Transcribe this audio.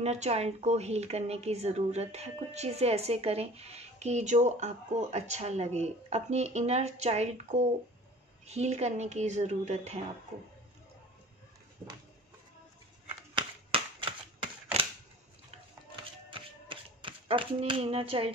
Inner child को heal करने की ज़रूरत है। कुछ चीज़ें ऐसे करें कि जो आपको अच्छा लगे। अपने इनर चाइल्ड को हील करने की ज़रूरत है आपको। अपने इनर चाइल्ड।